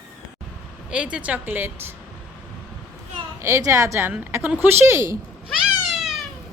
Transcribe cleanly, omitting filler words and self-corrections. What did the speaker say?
এই যে চকলেট, এই যে আজান, এখন খুশি?